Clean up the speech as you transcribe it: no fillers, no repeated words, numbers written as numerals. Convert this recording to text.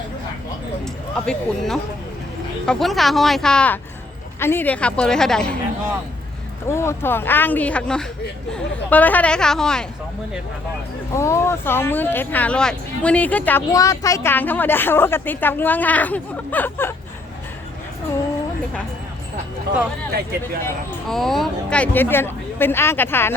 เอาไปขุนเนาะขอบคุณค่ะห้อยค่ะ อันนี้เด็กค่ะ เปิดไว้เท่าใด โอ้ทองอ้างดีค่ะเนาะเปิดไว้เท่าใดค่ะห้อย 21,500 โอ้21,500มื้อนี้คือจับงัวไทยกลางธรรมดาปกติจับงัวงาม โอ้นี่ค่ะ ใกล้7 เดือนแล้วครับ โอ้ใกล้7 เดือนเป็นอ้างกระถาน